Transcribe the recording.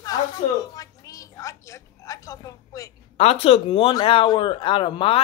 I took 1 hour out of my